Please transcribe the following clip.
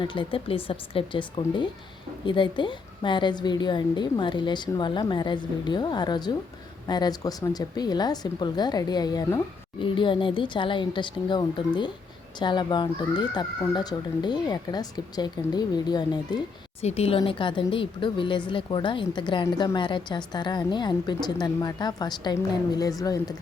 నట్లయితే please subscribe చేసుకోండి. ఇదైతే మ్యారేజ్ వీడియో అండి. మా రిలేషన్ వల్ల మ్యారేజ్ వీడియో. ఆ రోజు మ్యారేజ్ కోసం అని చెప్పి ఇలా సింపుల్గా రెడీ అయ్యాను. వీడియో అనేది చాలా ఇంట్రెస్టింగ్గా ఉంటుంది, చాలా బాగుంటుంది. తప్పకుండా చూడండి, ఎక్కడ స్కిప్ చేయకండి వీడియో అనేది. సిటీలోనే కాదండి, ఇప్పుడు విలేజ్లో కూడా ఇంత గ్రాండ్గా మ్యారేజ్ చేస్తారా అని అనిపించింది అనమాట. ఫస్ట్ టైం నేను విలేజ్లో ఇంత.